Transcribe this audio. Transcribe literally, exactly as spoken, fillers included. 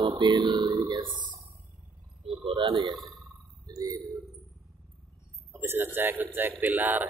Mobil ini guys, pengeboran ya guys. Jadi habis ngecek ngecek pilar.